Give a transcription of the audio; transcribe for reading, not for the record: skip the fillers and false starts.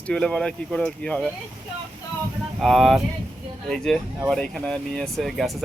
বৃষ্টি হলে পরে কী করে কী হবে। আর এই যে আবার এইখানে নিয়ে এসে গ্যাসে।